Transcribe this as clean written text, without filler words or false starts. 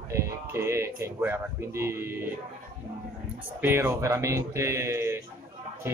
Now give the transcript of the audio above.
che in guerra. Quindi spero veramente che